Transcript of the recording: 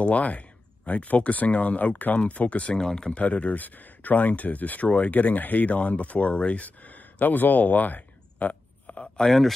A lie, right? Focusing on outcome, focusing on competitors, trying to destroy, getting a hate on before a race. That was all a lie. I understand.